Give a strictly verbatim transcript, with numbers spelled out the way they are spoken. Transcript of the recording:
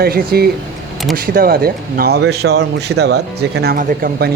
এসেছি মুর্শিদাবাদে, নবাবের শহর মুর্শিদাবাদ, যেখানে আমাদের কোম্পানি।